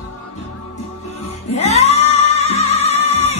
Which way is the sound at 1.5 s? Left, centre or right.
Centre.